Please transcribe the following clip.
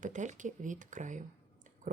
Петельки від краю.